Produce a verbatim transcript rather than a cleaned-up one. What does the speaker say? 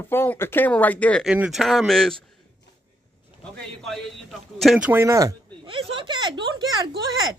Phone, a camera right there, and the time is Okay, you call, you, you talk to. ten twenty-nine. It's okay. Don't care. Go ahead.